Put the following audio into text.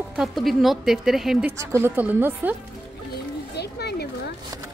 Tatlı bir not defteri, hem de çikolatalı. Nasıl? Yenecek mi anne bu?